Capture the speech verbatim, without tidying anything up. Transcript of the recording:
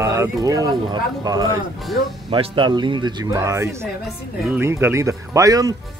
Ô, rapaz. Mas tá linda demais. É cinema, é cinema. Linda, linda. Baiano.